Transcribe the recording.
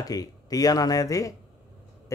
TN అనేది.